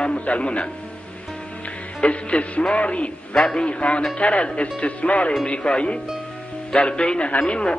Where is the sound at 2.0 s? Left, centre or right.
Left.